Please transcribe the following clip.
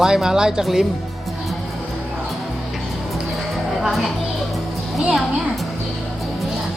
ไล่มาไล่จากริม ไปพังเนี่ย นี่เอาเนี่ย